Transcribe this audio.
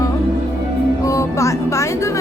마인드맨.